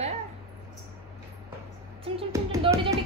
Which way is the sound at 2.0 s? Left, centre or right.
Centre.